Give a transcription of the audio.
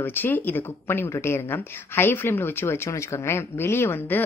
வச்சு இதை குக் பண்ணி விட்டுட்டே இருங்க. ஹை ஃப்ளேமில் வச்சோன்னு வச்சுக்கோங்களேன், வெளியே வந்து.